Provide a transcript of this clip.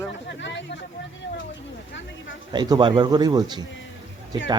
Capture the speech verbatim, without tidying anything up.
তাই তো বারবার করেই বলছি যে।